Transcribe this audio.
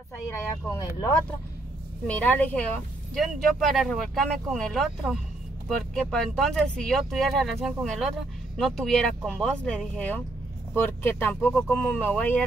Vas a ir allá con el otro. Mira, le dije yo para revolcarme con el otro, porque para entonces si yo tuviera relación con el otro, no tuviera con vos, le dije yo, porque tampoco cómo me voy a ir.